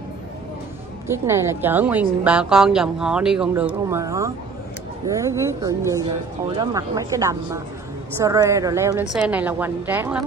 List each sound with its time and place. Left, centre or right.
1.0 s a woman's voice: centre